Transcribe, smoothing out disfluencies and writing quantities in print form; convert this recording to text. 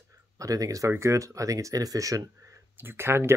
I don't think it's very good. I think it's inefficient. You can get